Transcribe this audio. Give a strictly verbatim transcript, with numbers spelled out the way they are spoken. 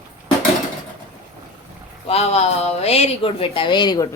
वा वा वा, व्हेरी गुड बेटा, व्हेरी गुड.